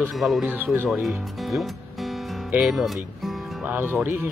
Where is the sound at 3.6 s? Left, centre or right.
Right.